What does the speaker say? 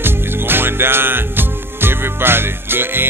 It's going down. Everybody, Lil.